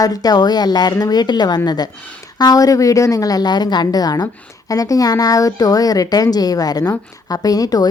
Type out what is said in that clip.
ഒരു ടോയ് അല്ലായിരുന്നു വീട്ടിൽ വന്നത്. ആ ഒരു വീഡിയോ നിങ്ങളെല്ലാവരും കണ്ടു കാണും. എന്നിട്ട് ഞാൻ ആ ഒരു ടോയ് റിട്ടേൺ ചെയ്യുമായിരുന്നു. അപ്പോൾ ഇനി ടോയ്.